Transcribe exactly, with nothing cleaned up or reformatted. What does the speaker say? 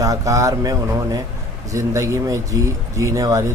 शाहकार में उन्होंने ज़िंदगी में जी जीने वाली।